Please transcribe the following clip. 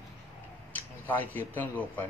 ถ่ายคลิปทั้งลูกข่อย